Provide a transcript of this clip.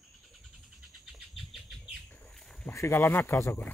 Vou chegar lá na casa agora.